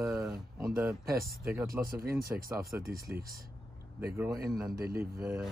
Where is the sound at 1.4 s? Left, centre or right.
Centre.